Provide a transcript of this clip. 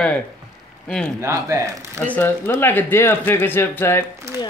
Not bad. That's a look like a dill pickle chip type. Yeah.